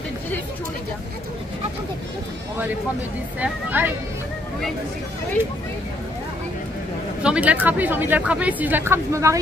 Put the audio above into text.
C'est digestion, les gars. Attendez. On va aller prendre le dessert. Allez. Oui. Oui. J'ai envie de l'attraper, j'ai envie de l'attraper. Si je l'attrape, je me marie.